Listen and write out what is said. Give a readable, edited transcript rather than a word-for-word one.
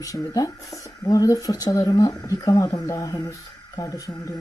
Şimdiden. Bu arada fırçalarımı yıkamadım daha henüz. Kardeşimin düğünü.